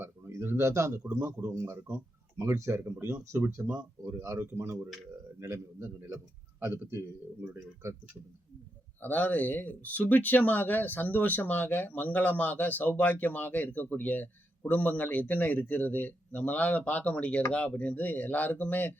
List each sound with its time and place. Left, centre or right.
0.4 s speech: right
2.4 s speech: right
7.5 s speech: right
9.0 s speech: left